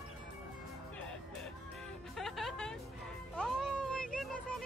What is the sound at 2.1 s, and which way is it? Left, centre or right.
Music, centre.